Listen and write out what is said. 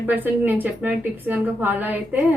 100% నేను చెప్పిన టిప్స్ కనుక ఫాలో అయితే.